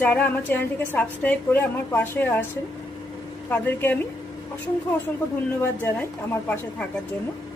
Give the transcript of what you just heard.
যারা আমার চ্যানেলটিকে সাবস্ক্রাইব করে আমার পাশে আসেন তাদেরকে আমি অসংখ্য অসংখ্য ধন্যবাদ জানাই আমার পাশে থাকার জন্য।